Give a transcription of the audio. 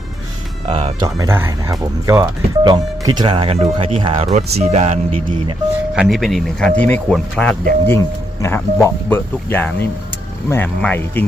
จอดไม่ได้นะครับผมก็ลองพิจารณากันดูใครที่หารถซีดานดีๆเนี่ยคันนี้เป็นอีกหนึ่งคันที่ไม่ควรพลาดอย่างยิ่งนะฮะเบาะเบอะทุกอย่างนี่ แหม่ใหม่จ